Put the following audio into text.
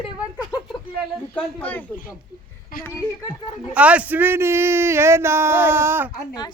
अश्विनी ये ना.